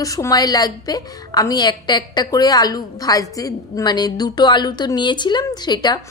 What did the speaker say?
সময় লাগবে। আমি একটা একটা করে আলু ভাজতে, মানে দুটো আলু তো নিয়েছিলাম, সেটা।